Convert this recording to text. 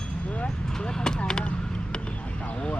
เบิร์ดเบิร์ดทางไหนอ่ะ เก๋าอะ